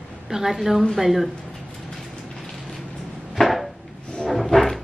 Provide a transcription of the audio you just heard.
Pangatlong balot.